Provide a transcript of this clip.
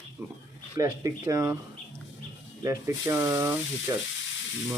प्लॅस्टिकच्या ह्याच्यात.